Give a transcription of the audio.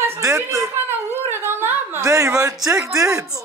Dit... Jullie gaan naar hoeren, dan laat maar. Nee, maar check dit.